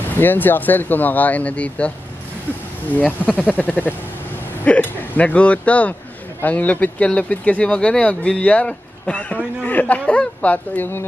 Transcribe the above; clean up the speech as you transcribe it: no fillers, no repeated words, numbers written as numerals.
Yun si Axel kumakain na dito. Yeah. Nagutom. Ang lupit kasi magbilyar. Pato yung. Pato yung.